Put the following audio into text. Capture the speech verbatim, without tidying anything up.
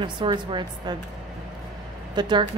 of Swords, where it's the, the darkness.